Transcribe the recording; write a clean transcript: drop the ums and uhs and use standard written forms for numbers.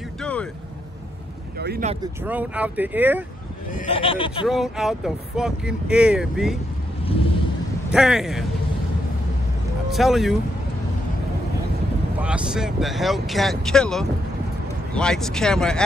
You do it. Yo, he knocked the drone out the air. The drone out the fucking air, B. Damn. I'm telling you, Simp, the Hellcat killer. Lights, camera,